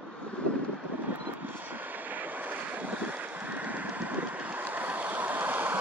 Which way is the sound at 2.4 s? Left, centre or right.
Right.